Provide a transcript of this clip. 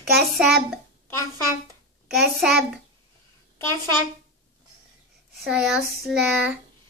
كسب. كسب. كسب. كسب. سيصلى.